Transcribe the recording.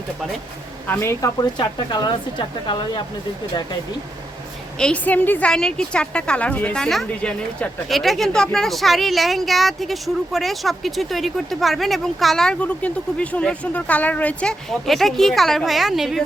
পারে। আমি এই কাপড়ের চারটা কালার আছে, চারটা কালারই আপনাদেরকে দেখাই দিই। এই সেম ডিজাইনের কি চারটা কালার হবে, তাই না? সেম ডিজাইনের চারটা। এটা কিন্তু আপনারা শাড়ি, লেহেঙ্গা থেকে শুরু করে সবকিছু তৈরি করতে পারবেন এবং কালারগুলো কিন্তু খুবই সুন্দর সুন্দর কালার রয়েছে। এটা কি কালার ভাইয়া? নেভি।